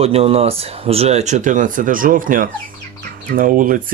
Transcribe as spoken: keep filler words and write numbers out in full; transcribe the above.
Сьогодні у нас вже чотирнадцяте жовтня, на вулиці.